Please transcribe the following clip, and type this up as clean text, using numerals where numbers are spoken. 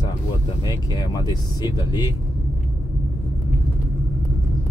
Essa rua também, que é uma descida ali.